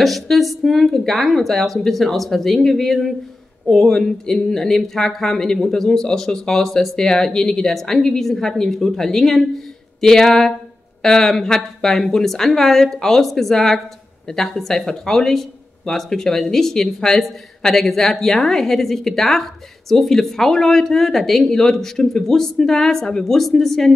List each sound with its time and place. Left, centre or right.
0.0 s speech: centre